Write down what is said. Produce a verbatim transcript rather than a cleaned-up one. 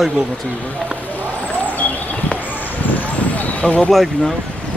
Natuurlijk. Oh, waar blijf je nou?